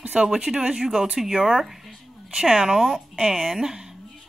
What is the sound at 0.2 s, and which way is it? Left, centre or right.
Speech, right.